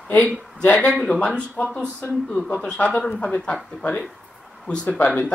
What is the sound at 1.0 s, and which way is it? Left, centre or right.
Speech, left.